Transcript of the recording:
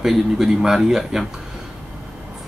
Dan juga Di Maria yang.